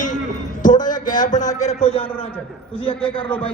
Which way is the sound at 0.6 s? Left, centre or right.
Left.